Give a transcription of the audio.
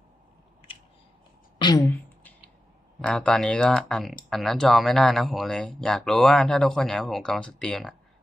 นะตอนนี้ก็อ่านหน้าจอไม่ได้นะผมเลย อยากรู้ว่าถ้าทุกคนอยากให้ผมกลับมา stream นะ